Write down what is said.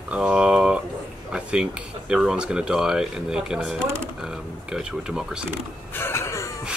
I think everyone's going to die and they're going to go to a democracy.